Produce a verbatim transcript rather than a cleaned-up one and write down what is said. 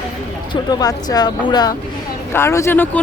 ছোট বাচ্চা, বুড়া, কারো যেন কোনো।